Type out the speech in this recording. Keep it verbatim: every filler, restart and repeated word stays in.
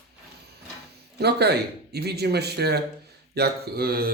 Ok, i widzimy się, jak